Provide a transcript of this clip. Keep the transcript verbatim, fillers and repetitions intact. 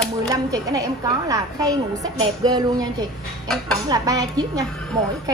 mười lăm chị. Cái này em có là khay ngũ sắc đẹp ghê luôn nha anh chị. Em tổng là ba chiếc nha, mỗi khay.